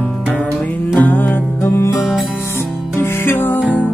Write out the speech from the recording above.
I may not have much to show.